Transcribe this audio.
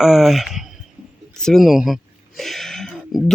свиного.